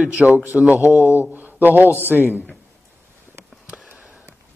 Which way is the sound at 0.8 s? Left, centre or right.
Left.